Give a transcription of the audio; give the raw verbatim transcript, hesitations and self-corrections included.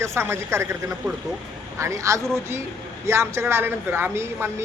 सामाजिक कार्यकर्त्यांना पडतो. आणि आज रोजी या आमच्याकडे आल्यानंतर आम्ही माननीय.